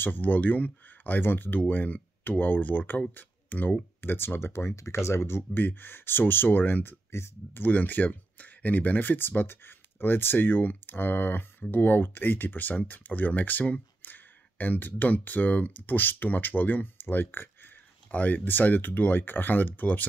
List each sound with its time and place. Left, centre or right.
0.0 s speech: left
7.6 s speech: left